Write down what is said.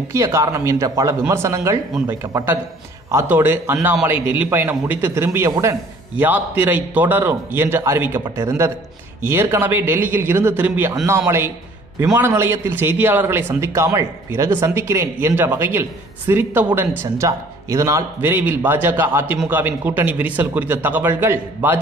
முக்கிய காரணம் என்ற பல விமர்சனங்கள் முன்வைக்கப்பட்டது. அத்தோடு அண்ணாமலை டெல்லி பயணம் முடித்து திரும்பியவுடன் யாத்திரை தொடரும் என்று அறிவிக்கப்பட்டிருந்தது. ஏற்கனவே டெல்லியில் இருந்து திரும்பிய அண்ணாமலை விமான நிலையத்தில் செய்தியாளர்களை சந்திக்காமல் பிறகு சந்திக்கிறேன் என்ற வகையில் சிரித்தவுடன் சென்றார். இதனால் விரைவில் பாஜக அதிமுகவின் கூட்டணி விரிசல் குறித்த தகவல்கள்.